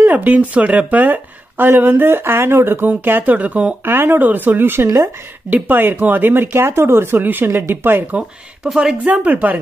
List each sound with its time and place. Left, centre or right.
0.1 s speech: right
2.9 s speech: right
3.8 s speech: right
4.8 s speech: right
5.5 s speech: right
8.7 s speech: centre